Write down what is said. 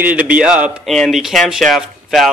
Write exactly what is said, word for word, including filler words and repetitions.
Needed to be up, and the camshaft valve.